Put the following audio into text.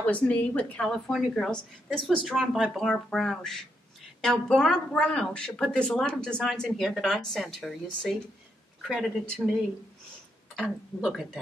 Was me with California Girls. This was drawn by Barb Rausch. Now, Barb Rausch, but there's a lot of designs in here that I sent her, you see, credited to me. And look at that.